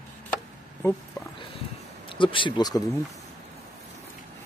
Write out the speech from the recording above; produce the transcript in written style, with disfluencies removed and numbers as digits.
Опа. Запустіть, будь ласка, двигун.